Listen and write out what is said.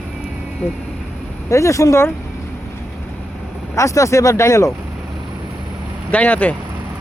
এই যে সুন্দর, আস্তে আস্তে এবার ডাইনে লো, ডাইন হাতে।